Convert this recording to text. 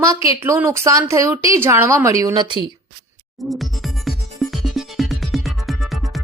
કેટલું નુકસાન થયું તે જાણવા મળ્યું નથી.